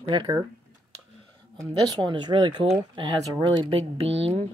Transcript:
Wrecker. This one is really cool. It has a really big beam.